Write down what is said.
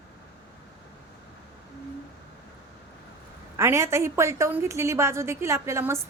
आणि आता ही पलटवून घेतलेली बाजू देखील आपल्याला मस्त.